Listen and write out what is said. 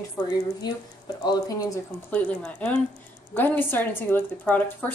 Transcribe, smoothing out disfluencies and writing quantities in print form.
For a review, but all opinions are completely my own. Go ahead and get started and take a look at the product. First